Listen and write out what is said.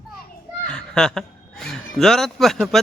जोरात.